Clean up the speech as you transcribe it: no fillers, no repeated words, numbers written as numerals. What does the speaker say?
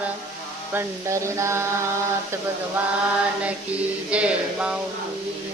पंढरीनाथ भगवान की जय. माऊली.